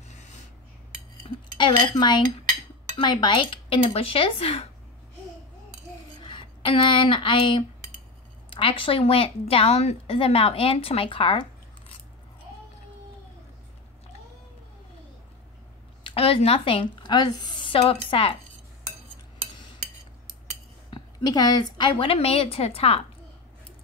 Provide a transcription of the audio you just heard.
I left my bike in the bushes. And then I actually went down the mountain to my car. It was nothing. I was so upset because I would have made it to the top.